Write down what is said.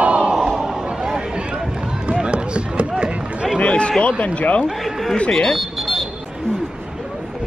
Menace. Nearly scored then, Joe. Do you see it?